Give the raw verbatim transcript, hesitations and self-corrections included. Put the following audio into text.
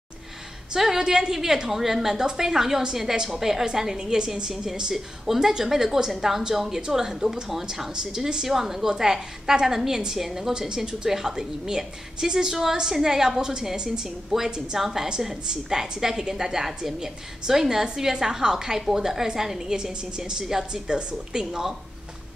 所有 U D N T V 的同仁们都非常用心的在筹备二三零零夜线新鲜事。我们在准备的过程当中，也做了很多不同的尝试，就是希望能够在大家的面前能够呈现出最好的一面。其实说现在要播出前的心情不会紧张，反而是很期待，期待可以跟大家见面。所以呢，四月三号开播的二三零零夜线新鲜事要记得锁定哦。